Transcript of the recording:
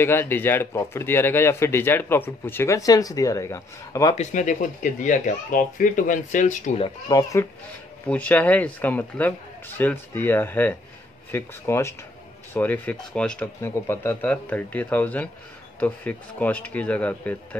Desired profit दिया रहेगा या फिर डिजायर्ड प्रॉफिट पूछेगा, सेल्स दिया रहेगा। अब आप इसमें देखो कि दिया क्या, profit when sales 2 lakh, profit पूछा है, इसका मतलब सेल्स दिया है। Fix cost, sorry fix cost अपने को पता था 30,000, तो फिक्स कॉस्ट की जगह पे।